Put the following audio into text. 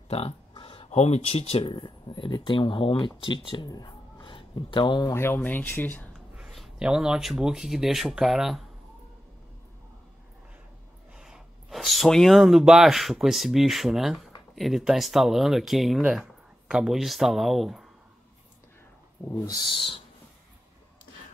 Tá? Home Theater, ele tem um Home Theater. Então realmente é um notebook que deixa o cara sonhando baixo com esse bicho, né? Ele está instalando aqui ainda, acabou de instalar os